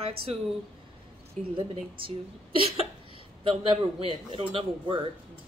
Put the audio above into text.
To eliminate you. They'll never win. It'll never work.